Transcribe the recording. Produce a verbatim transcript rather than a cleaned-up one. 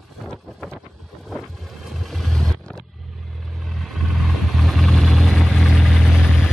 (no speech)